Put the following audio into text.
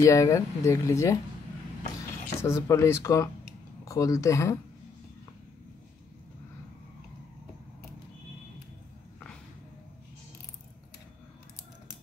आएगा, देख लीजिए। सबसे पहले इसको हम खोलते हैं।